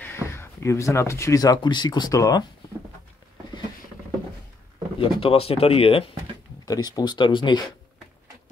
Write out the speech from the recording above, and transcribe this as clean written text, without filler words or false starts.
Že by se natočili zákulisí kostela. Jak to vlastně tady je. Tady spousta různých.